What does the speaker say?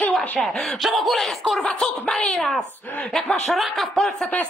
Się, że w ogóle jest kurwa cud Malinas! Jak masz raka w Polsce, to jest